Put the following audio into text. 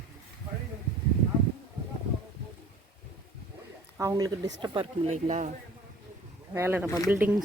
அவங்களுக்கு டிஸ்டர்பாக இருக்கும் இல்லைங்களா? வேலை நம்ம பில்டிங்.